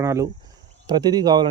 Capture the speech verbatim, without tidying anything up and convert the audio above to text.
ప్రతిదీ కావాలంటే.